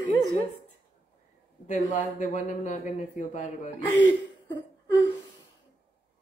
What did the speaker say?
It's just the one I'm not gonna feel bad about eating.